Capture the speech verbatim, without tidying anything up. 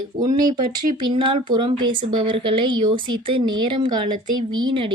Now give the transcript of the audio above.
உன்னைப் பற்றி பின்னால் புறம் பேசுபவர்களை யோசித்து நேரம் காலத்தை வீணடி.